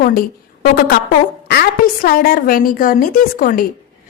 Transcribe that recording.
ఒక cup Apple slider వెనిగర్ని తీసుకోండి.